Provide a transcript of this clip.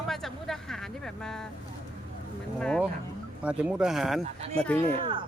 มาจากมุกดาหารที่แบบมาเหมือน โอ้ มาแบบ มาจากมุกดาหารมาถึงนี่